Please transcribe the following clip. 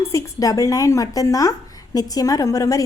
699 மட்டும்தான். நிச்சயமாக ரொம்ப ரொம்ப.